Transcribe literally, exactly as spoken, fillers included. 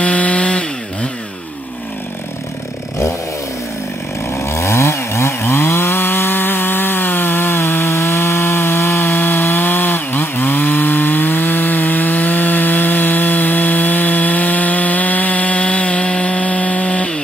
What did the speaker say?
(no speech)